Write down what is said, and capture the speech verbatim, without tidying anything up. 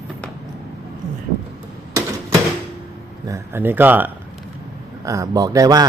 นะอันนี้ก็ บอกได้ว่า